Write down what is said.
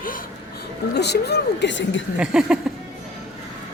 뭔가 심술궂게 생겼네.